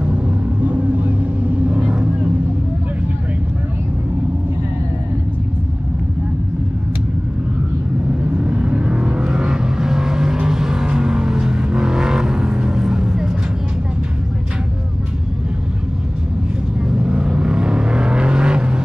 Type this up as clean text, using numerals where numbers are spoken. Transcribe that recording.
There's the gray Camaro.